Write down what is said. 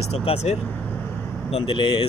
Toca hacer, donde les